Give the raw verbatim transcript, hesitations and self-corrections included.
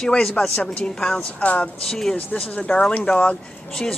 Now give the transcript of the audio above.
She weighs about seventeen pounds. Uh, she is, this is a darling dog. She is.